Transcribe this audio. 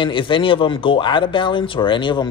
And if any of them go out of balance or any of them